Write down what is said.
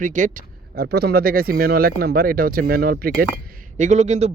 প্রিকেট। আর প্রথমটা দেখাইছি manual 1 number, এটা হচ্ছে ম্যানুয়াল প্রিকেট। এগুলো কিন্তু।